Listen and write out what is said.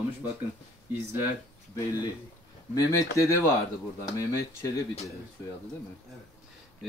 Bakın izler belli. Mehmet Dede vardı burada. Mehmet Çelebi Dede soyadı değil mi? Evet.